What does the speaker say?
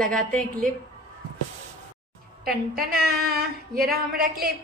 लगाते हैं क्लिप। टनटना, ये रहा हमारा क्लिप।